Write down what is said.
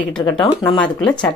இருக்கட்டும். நம்ம அதுக்குள்ளே